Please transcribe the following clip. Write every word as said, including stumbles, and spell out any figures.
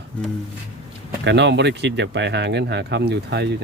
อืม ก็น้องบ่ได้คิดอยากไปหาเงินหาคำอยู่ไทยอยู่